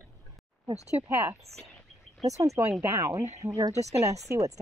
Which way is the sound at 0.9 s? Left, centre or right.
Right.